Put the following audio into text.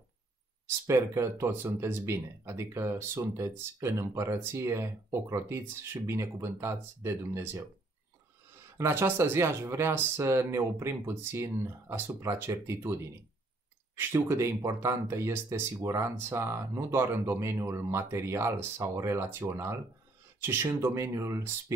Sper că toți sunteți bine, adică sunteți în împărăție, ocrotiți și binecuvântați de Dumnezeu. În această zi aș vrea să ne oprim puțin asupra certitudinii. Știu cât de importantă este siguranța nu doar în domeniul material sau relațional, ci și în domeniul spiritual.